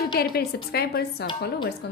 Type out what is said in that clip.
प्यारे प्यारे सब्सक्राइबर्स और फॉलोअर्स को।